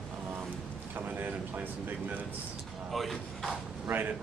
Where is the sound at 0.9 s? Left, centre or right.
Right.